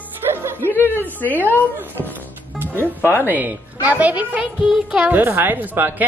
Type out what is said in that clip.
You didn't see him? You're funny. Now baby Frankie counts. Good hiding spot.